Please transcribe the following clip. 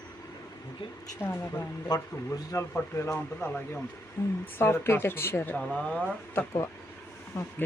Okay. చాలా బాగుంది. పట్టు, ఒరిజినల్ పట్టు ఎలా ఉంటుందో అలాగే ఉంటుంది. Soft texture. చాలా తక్కువ. ఓకే.